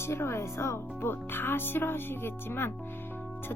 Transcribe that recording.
싫어해서 뭐 다 싫어하시겠지만 저